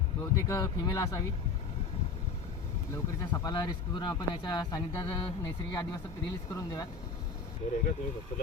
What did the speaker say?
बहुतेक फिमेल असावी. लवकर त्या सापाला रेस्क्यू करून आपण याच्या सानिध्यात नैसर्गिक आदिवासात रिलीज करून देऊयात. बरोबर का तुम्ही फक्त?